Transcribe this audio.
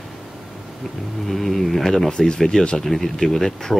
I don't know if these videos had anything to do with it.